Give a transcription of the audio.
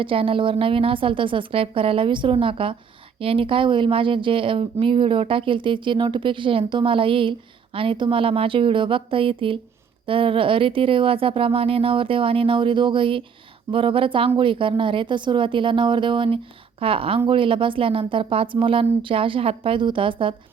चॅनलवर नवीन असाल तर सबस्क्राईब करायला विसरू नका. याने काय होईल, माझे जे मी व्हिडिओ टाकेल त्याची नोटिफिकेशन तुम्हाला येईल आणि तुम्हाला माझे व्हिडिओ बघता येतील. तर रीतिरिवाजाप्रमाणे नवरदेव आणि नवरी दोघंही बरोबरच आंघोळी करणार आहे. तर सुरुवातीला नवरदेव आणि आंघोळीला बसल्यानंतर 5 मुलांचे असे हातपाय धुत असतात.